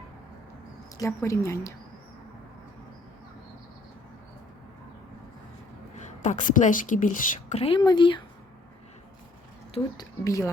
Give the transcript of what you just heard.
Для порівняння. Так, сплешки більш кремові. Тут біла.